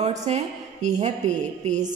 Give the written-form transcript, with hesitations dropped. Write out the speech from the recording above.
Dots हैं, ये है पे। पे।